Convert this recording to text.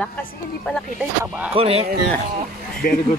Kasi hindi pala kita yung taba. Correct. Very good.